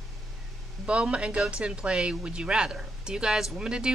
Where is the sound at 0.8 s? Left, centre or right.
Centre.